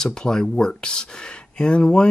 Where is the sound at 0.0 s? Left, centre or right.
Centre.